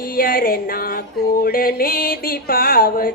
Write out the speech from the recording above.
પિયરના કુળને દીપાવ.